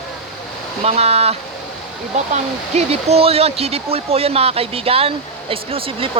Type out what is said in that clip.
Mga iba pang kiddie pool yon, kiddie pool po yun, mga kaibigan. Exclusively for